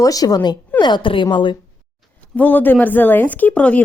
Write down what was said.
Гроші вони не отримали. Володимир Зеленський провів.